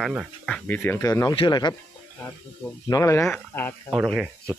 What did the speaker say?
านหน่อยอ่ะมีเสียงเธอน้องชื่ออะไรครับ อาร์ตครับผม น้องอะไรนะ อาร์ตครับ เอาโอเคสุด